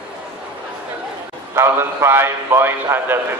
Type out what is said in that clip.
1005 boys under